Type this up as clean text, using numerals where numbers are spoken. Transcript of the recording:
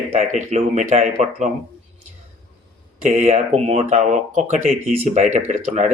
ప్యాకెట్లు, మిఠాయి పొట్లం, తేయాకు మూట ఒక్కొక్కటి తీసి బయట పెడుతున్నాడు.